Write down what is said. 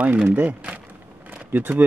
있는데 유튜브에.